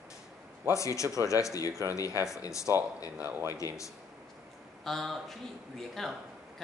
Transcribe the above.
What future projects do you currently have installed in OIGames? Actually, we are kind of.